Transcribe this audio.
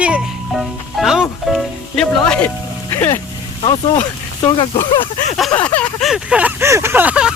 เอา เรียบร้อย เอาโซ่โซ่กับกู